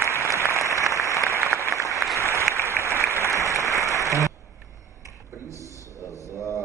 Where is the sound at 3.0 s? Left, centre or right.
Left.